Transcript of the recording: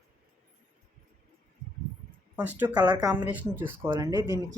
First colour combination చూసుకోవాలండి. దీనికి.